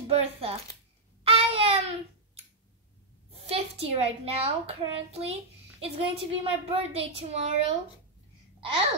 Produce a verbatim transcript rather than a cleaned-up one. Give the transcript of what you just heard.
Bertha. I am fifty right now, currently. It's going to be my birthday tomorrow. Oh.